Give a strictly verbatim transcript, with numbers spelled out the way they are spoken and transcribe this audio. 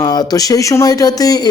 তো সেই সময়টাতে।